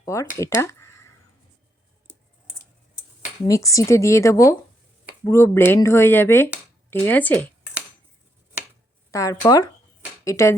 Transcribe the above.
পর এটা মিক্সিতে দিয়ে দেবো, পুরো ব্লেন্ড হয়ে যাবে, ঠিক আছে? তারপর এটা।